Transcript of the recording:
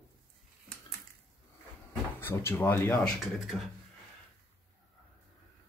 Sau ceva aliaj, cred că.